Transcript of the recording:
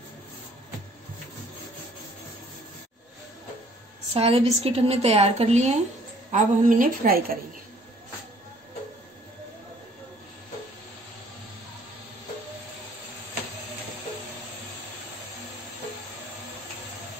सारे बिस्किट हमने तैयार कर लिए हैं। अब हम इन्हें फ्राई करेंगे।